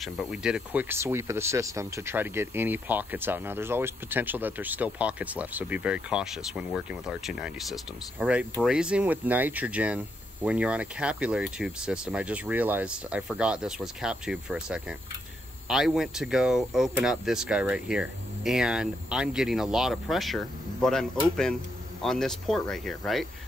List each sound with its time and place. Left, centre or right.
0.0 s speech: centre